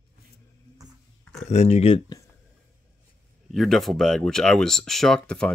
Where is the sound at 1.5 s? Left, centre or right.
Left.